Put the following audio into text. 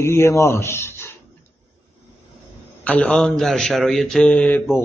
ماست. الان در شرایط.